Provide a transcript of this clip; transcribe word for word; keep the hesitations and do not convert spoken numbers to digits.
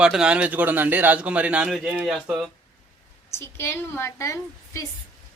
పాటు non veg కూడా ఉందండి. రాజకుమారి, నాన్ వెజ్ ఏమేమి చేస్తావు? Chicken, mutton, fish.